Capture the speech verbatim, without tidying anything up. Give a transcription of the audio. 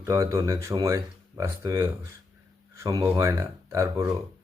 হয়তো অনেক সময় বাস্তবে সম্ভব হয় না, তারপরও।